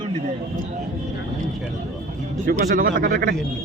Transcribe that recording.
Shivakumar sir, ಕಡೆ.